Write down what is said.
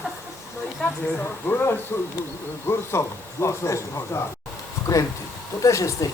No i tacy są. Gór Sowów. O, też można. Tak. Wkręty. To też jest